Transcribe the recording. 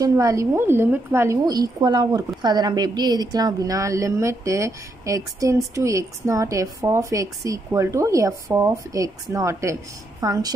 வேல்யூவும் லிமிட் வேல்யூவும் ஈக்குவலாகவும் இருக்கணும். ஸோ அதை நம்ம எப்படி எழுதிக்கலாம் அப்படின்னா, limit x tends to x naught f of x equal to f of x naught. Function.